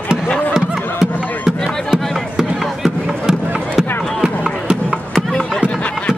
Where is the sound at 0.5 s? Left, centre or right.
Centre.